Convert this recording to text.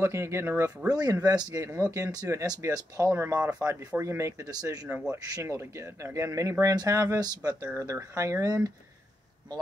Looking at getting a roof, really investigate and look into an SBS polymer modified before you make the decision on what shingle to get. Now again, many brands have this, but they're higher end.